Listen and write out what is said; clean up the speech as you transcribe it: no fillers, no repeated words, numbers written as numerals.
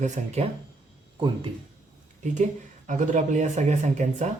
संख्या कोणती? ठीक आहे. अगोदर आपल्याला या सगळ्या संख्यांचा